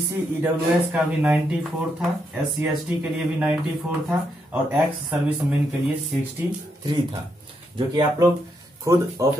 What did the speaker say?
EWS का भी 94 था, SC ST के लिए भी 94 था और ex service man के लिए 63 था, जो कि आप लोग खुद।